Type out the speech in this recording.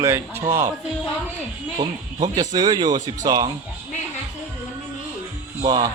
เลยชอบ ซื้อไว้ ผมจะซื้ออยู่12 แม่หาซื้ออยู่มันไม่มี บ่